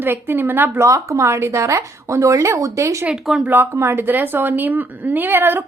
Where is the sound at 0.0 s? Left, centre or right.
Right.